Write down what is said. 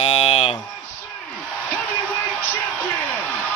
Heavyweight champion.